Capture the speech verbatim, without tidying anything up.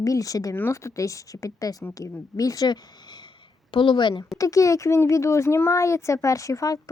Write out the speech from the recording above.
Більше дев'яноста тисяч підписників, більше половини. Такі, як він відео знімає, це перший факт.